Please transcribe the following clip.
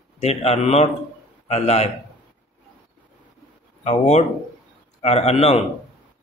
that are not alive, a word or a noun.